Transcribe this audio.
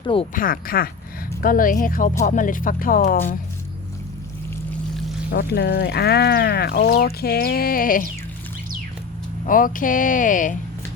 ปลูกผักค่ะ ก็เลยให้เขาเพาะเมล็ดฟักทอง รดเลย โอเค โอเค